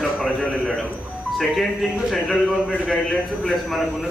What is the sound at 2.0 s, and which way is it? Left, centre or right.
Speech, centre.